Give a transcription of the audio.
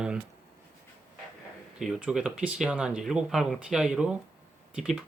이쪽에서 PC 하나 이제 1080 Ti로 DP.